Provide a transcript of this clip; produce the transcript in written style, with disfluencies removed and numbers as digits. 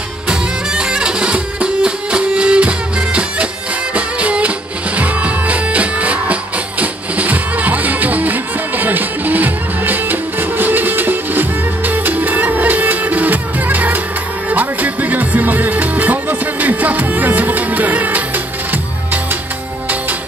Hadi bakalım, yüksel bakayım. Hareketli gelsin bakayım. Tolga sen de çat çat gelsin bakalım bir de.